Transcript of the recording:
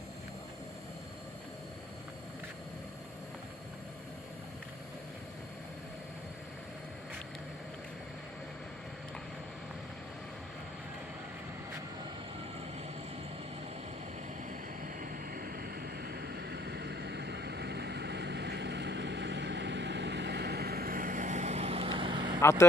After.